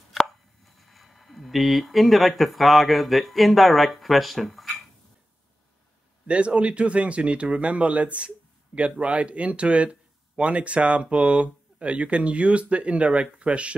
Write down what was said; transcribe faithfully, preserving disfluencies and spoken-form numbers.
Die indirekte Frage, the indirect question. There's only two things you need to remember. Let's get right into it. One example, uh, you can use the indirect question.